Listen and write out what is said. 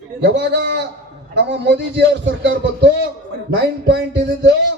ಯಾವಾಗ ನಮ್ಮ ಮೋದಿಜಿಯವ್ರ ಸರ್ಕಾರ ಬಂತು, 9 ಪಾಯಿಂಟ್ ಇದ್ದಿದ್ದು.